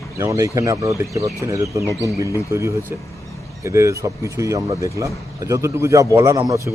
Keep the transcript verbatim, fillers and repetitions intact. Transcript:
যেমন এইখানে আপনারা দেখতে পাচ্ছেন, এদের তো নতুন বিল্ডিং তৈরি হয়েছে, এদের সব কিছুই আমরা দেখলাম। আর যতটুকু যা বলার আমরা সেগুলো।